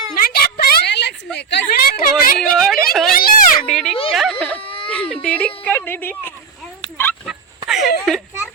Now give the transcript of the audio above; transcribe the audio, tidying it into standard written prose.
ಓಡಿ ಓಡಿ ಓಡಿ, ಡಿಡಿಕ್ಕ ಡಿಡಿಕ್ಕ ಡಿಡಿಕ್ಕ.